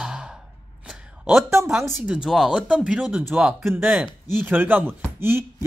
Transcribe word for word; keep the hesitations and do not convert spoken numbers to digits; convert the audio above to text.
어떤 방식이든 좋아. 어떤 비료든 좋아. 근데 이 결과물, 이.